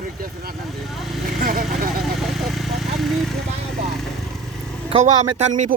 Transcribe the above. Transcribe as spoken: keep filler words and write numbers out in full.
เขาว่าไม่ทันมีผู้